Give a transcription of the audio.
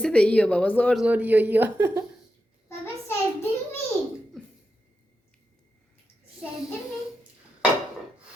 De yiyor baba. Zor zor yiyor yiyor. Baba, sevdin mi? Sevdin mi?